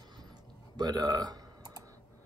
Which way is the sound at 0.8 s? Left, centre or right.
Right.